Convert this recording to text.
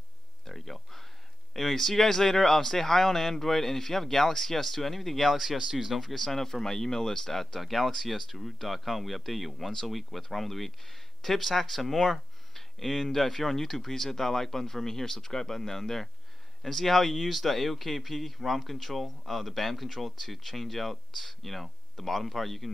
There you go. Anyway, see you guys later. Stay high on Android, and if you have a Galaxy S2, any of the Galaxy S2s, don't forget to sign up for my email list at galaxys2root.com. We update you once a week with ROM of the Week, tips, hacks, and more. And if you're on YouTube, please hit that like button for me here, subscribe button down there, and see how you use the AOKP ROM control, the BAM control to change out, you know, the bottom part. You can